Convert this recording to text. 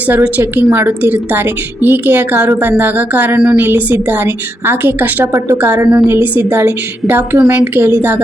Checking ಮಾಡುತ್ತಿರುತ್ತಾರೆ. ಈಕೆಯ car ಬಂದಾಗ ಕಾರನ್ನು ನಿಲ್ಲಿಸಿದ್ದಾರೆ. ಆಕೆ ಕಷ್ಟಪಟ್ಟು ಕಾರನ್ನು ನಿಲ್ಲಿಸಿದ್ದಾಳೆ. ಡಾಕ್ಯುಮೆಂಟ್ ಕೇಳಿದಾಗ.